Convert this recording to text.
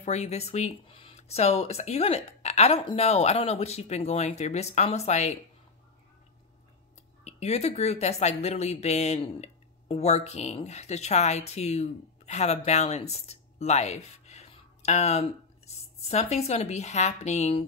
For you this week. So you're going to, I don't know what you've been going through, but it's almost like you're the group that's like literally been working to try to have a balanced life. Something's going to be happening.